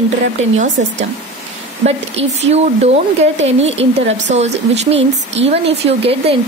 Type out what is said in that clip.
Interrupt in your system. But if you don't get any interrupt, so which means even if you get the